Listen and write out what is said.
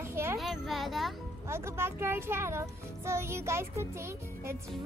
Here and Veda. Welcome back to our channel. So you guys could see it's